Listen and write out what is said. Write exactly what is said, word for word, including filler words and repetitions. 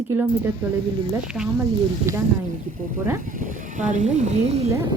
Kilometre தொலைவில் உள்ள தாமல் ஏரிக்கு தான் நான் இன்றைக்கி போக போகிறேன். பாருங்கள், ஏரியில்.